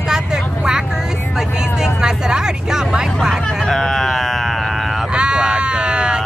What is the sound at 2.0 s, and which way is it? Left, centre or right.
Speech, centre.